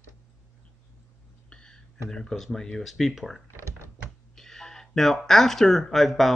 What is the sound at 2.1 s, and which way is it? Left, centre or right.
Speech, centre.